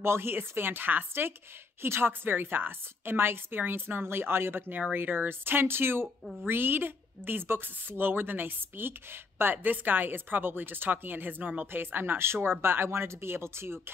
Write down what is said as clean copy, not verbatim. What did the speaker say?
While he is fantastic, he talks very fast. In my experience, normally audiobook narrators tend to read these books slower than they speak, but this guy is probably just talking at his normal pace. I'm not sure, but I wanted to be able to